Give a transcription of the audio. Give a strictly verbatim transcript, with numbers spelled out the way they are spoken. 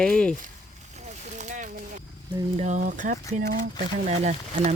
กินหน้ามัน หนึ่งดอกครับพี่น้องไปทางไหนล่ะอันนั้น